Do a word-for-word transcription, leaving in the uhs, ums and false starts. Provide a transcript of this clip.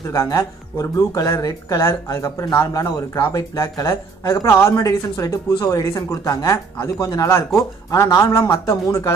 கொடுத்துருக்காங்க. ஒரு blue colour, red colour, அதுக்கப்புறம் நார்மலான ஒரு graphite black colour, அதுக்கப்புறம் ஆர்மட் எடிஷன் சொல்லிட்டு புதுசாக ஒரு எடிஷன் கொடுத்தாங்க. அது கொஞ்சம் நல்லா இருக்கும். ஆனால் நார்மலாக மற்ற மூணு கலர்.